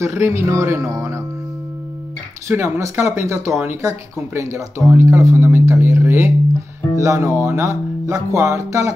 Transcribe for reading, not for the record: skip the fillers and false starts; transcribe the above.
Re minore nona. Suoniamo una scala pentatonica che comprende la tonica, la fondamentale Re, la nona, la quarta, la